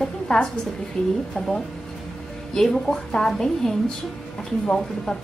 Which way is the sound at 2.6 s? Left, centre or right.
Centre.